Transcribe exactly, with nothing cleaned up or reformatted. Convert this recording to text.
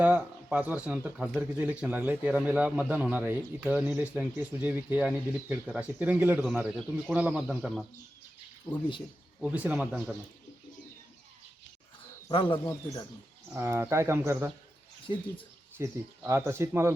पाच वर्षानंतर खासदारकीचं इलेक्शन लागलं आहे, तेरा मेला मतदान होणार आहे. इथं निलेश लंके, सुजय विखे आणि दिलीप खेडकर अशी तिरंगी लढत होणार आहे. तर तुम्ही कोणाला मतदान करणार? ओबीसी. ओबीसीला मतदान करणार. प्रल्हाद मारुती ढाकणे. अं, काय काम करता? शेतीच. शेती. आता शेतमालाला.